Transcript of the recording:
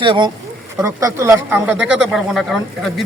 এবং রক্তাক্ত লাশ আমরা দেখাতে পারবো না, কারণ এটা।